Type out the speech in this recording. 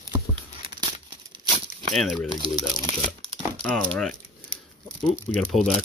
And they really glued that one shut. All right. Ooh, we got to pull that.